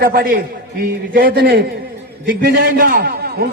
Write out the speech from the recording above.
పడి ఈ విజేతని దిగ్విజయంగా.